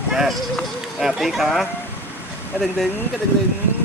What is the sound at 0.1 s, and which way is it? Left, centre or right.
Run, centre.